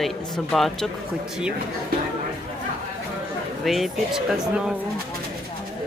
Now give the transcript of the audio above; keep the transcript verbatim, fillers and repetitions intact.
Собачок, котів. Випічка знову.